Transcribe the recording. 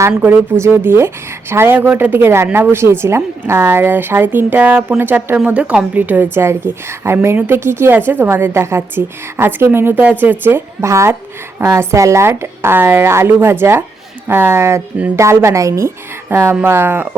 স্নান করে পুজো দিয়ে 11:30টার দিকে রান্না বসিয়েছিলাম, আর 3:30 3:45টার মধ্যে কমপ্লিট হয়েছে আর কি। আর মেনুতে কি কি আছে তোমাদের দেখাচ্ছি। আজকে মেনুতে আছে হচ্ছে ভাত, স্যালাড আর আলু ভাজা, ডাল বানাইনি।